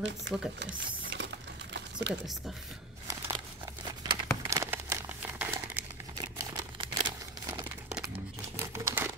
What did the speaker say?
Let's look at this. Let's look at this stuff. Just real quick.